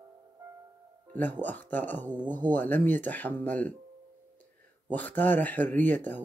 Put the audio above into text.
له أخطاءه وهو لم يتحمل واختار حريته.